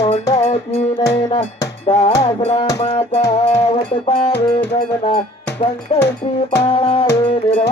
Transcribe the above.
तोंडाची नैना, दास रामाचा वट पावे गगना, संकष्टी पाळावे.